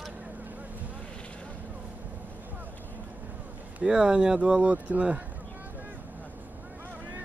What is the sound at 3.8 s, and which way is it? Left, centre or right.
Speech, centre.